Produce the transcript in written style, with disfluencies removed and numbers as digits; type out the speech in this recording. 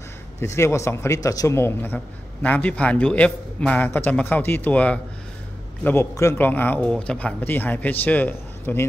หรือที่เรียกว่า 2,000 ลิตรต่อชั่วโมงนะครับ น้ำที่ผ่าน UF มาก็จะมาเข้าที่ตัว ระบบเครื่องกรอง RO จะผ่านไปที่ High Pressure ตัวนี้